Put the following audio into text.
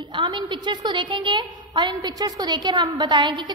हम इन पिक्चर्स को देखेंगे और इन पिक्चर्स को देखकर हम बताएंगे कि।